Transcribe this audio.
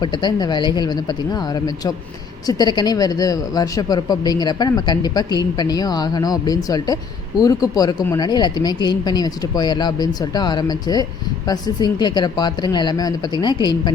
தான் இந்த வேலைகள் வந்து பார்த்திங்கன்னா ஆரம்பித்தோம். சித்திரக்கனி வருது, வருஷ பொறுப்பு அப்படிங்கிறப்ப நம்ம கண்டிப்பாக க்ளீன் பண்ணியும் ஆகணும் அப்படின்னு சொல்லிட்டு ஊருக்கு போகிறதுக்கு முன்னாடி எல்லாத்தையுமே க்ளீன் பண்ணி வச்சுட்டு போயிடலாம் அப்படின்னு சொல்லிட்டு ஆரம்பிச்சு ஃபஸ்ட்டு சிங்கில் இருக்கிற பாத்திரங்கள் எல்லாமே வந்து பார்த்திங்கன்னா க்ளீன் பண்ணி.